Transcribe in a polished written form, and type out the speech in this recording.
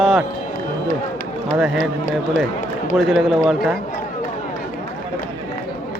কিন্তু মাথায় হেড বলে উপরে চলে গেল বলটা।